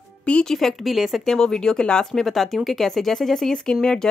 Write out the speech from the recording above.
Peach effect भी ले सकते हैं, वो वीडियो के लास्ट में बताती हूँ कि कैसे। जैसे जैसे ये स्किन में एडजस्ट